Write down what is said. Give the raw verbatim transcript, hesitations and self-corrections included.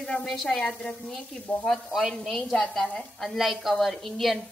हमेशा याद रखनी है कि बहुत ऑयल नहीं जाता है, अनलाइक our Indian.